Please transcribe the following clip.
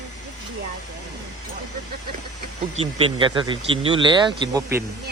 จิบเบียร์จ้ะ ผู้กินเป็นก็จะสิกินอยู่แล้วกินบ่เป็น